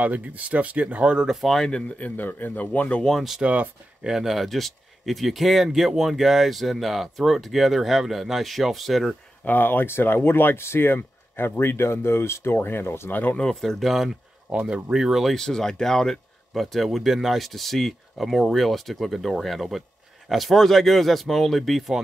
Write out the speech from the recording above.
The stuff's getting harder to find in the one-to-one stuff, and just if you can get one, guys, and throw it together, have it a nice shelf sitter. Like I said, I would like to see them have redone those door handles, and I don't know if they're done on the re-releases. I doubt it, but it would have been nice to see a more realistic looking door handle. But as far as that goes, that's my only beef on